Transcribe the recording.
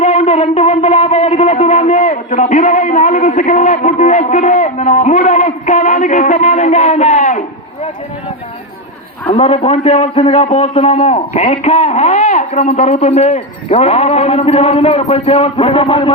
Round 250 అడుగుల దూరాన్ని 24 సెకండ్ల పూర్తి చేసుకుని మూడవ స్థానానికి సమానంగా ఉన్నాయి. అందరూ ఫోన్ చేయవలసిందిగా పోతున్నాము. కార్యక్రమం జరుగుతుంది. ఎవరైనా పోయి చేయవలసిందిగా.